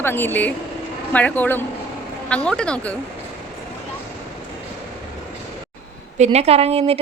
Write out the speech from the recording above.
ഭംഗിയില്ലേ മഴക്കോളും. അങ്ങോട്ട് നോക്ക്. പിന്നെ കറങ്ങി നിന്നിട്ട്.